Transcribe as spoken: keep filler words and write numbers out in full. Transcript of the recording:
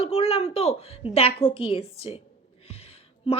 করলাম তো দেখো কি এসছে।